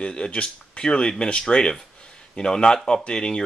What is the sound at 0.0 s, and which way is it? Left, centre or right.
Speech, left.